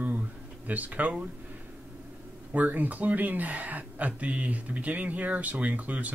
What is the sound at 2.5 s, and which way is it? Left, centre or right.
Speech, right.